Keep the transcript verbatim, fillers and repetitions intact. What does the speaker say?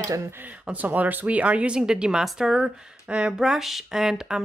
And on some others. We are using the Demaster uh, brush, and I'm